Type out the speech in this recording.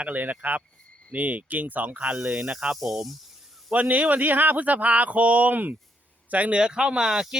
กันเลยนะครับ นี่กิ้งสองคันเลยนะครับผม วันนี้วันที่ 5 พฤษภาคม แสงเหนือเข้ามากิ้ง